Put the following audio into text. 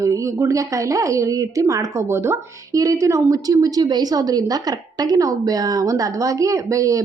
ಈ ಗುಂಡಿಗೆ ಕಾಯಿಲೆ ಈ ರೀತಿ ಮಾಡ್ಕೋಬೋದು. ಈ ರೀತಿ ನಾವು ಮುಚ್ಚಿ ಮುಚ್ಚಿ ಬೇಯಿಸೋದ್ರಿಂದ ಕರೆಕ್ಟಾಗಿ ನಾವು ಒಂದು ಹದವಾಗಿ.